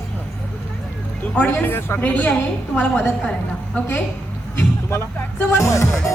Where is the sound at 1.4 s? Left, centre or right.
Left.